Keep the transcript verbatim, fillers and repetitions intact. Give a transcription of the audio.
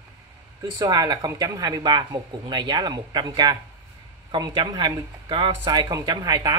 Cước số hai là không chấm hai mươi ba, một cuộn này giá là một trăm k. không chấm hai mươi có size không chấm hai tám.